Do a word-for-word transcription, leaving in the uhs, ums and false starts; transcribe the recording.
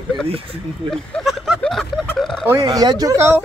Que dicen, güey. Oye, ¿y has chocado?